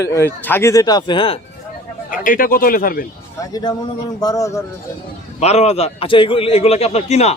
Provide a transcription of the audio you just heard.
ছাগি যেটা আছে, হ্যাঁ, এটা কত হলে ছাড়বেন? ছাগিটা মনে করুন 12,000। 12,000। আচ্ছা, এগুলো কি আপনার কিনা?